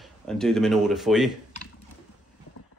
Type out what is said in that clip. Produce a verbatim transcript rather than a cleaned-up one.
and do them in order for you.